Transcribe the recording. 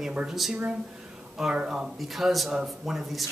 The emergency room are because of one of these.